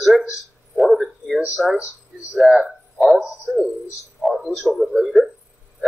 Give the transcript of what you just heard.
Physics, one of the key insights is that all things are interrelated.